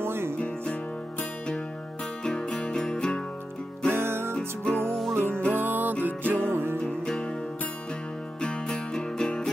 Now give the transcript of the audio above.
Let's roll another joint.